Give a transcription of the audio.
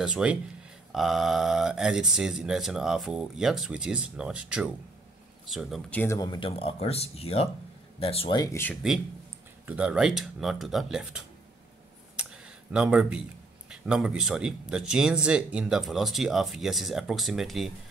That's why, as it says in direction of x, which is not true. So the change of momentum occurs here. That's why it should be to the right, not to the left. Number B, sorry, the change in the velocity of S is approximately.